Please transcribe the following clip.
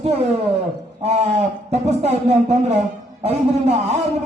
ತಪ್ಪಿಸ್ತಾ ಇದ್ಲು ಅಂತಂದ್ರ 5ರಿಂದ 6.